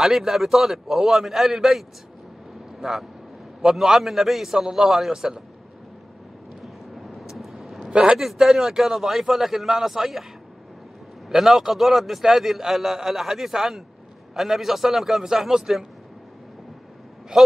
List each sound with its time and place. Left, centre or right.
0.0 s a man's voice: centre
6.6 s vehicle: centre
7.9 s a man's voice: centre
8.2 s a man's voice: centre
11.2 s a man's voice: centre
17.3 s a man's voice: centre